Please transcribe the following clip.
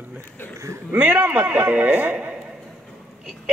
मेरा मत है।